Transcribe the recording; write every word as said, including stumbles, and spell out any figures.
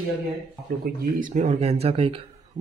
दिया गया है आप लोग को। ये इसमें ऑर्गेन्जा का एक।